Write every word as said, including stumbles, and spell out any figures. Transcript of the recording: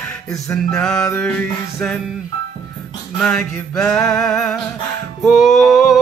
Is another reason I get by. Oh.